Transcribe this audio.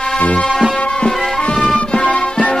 (no speech)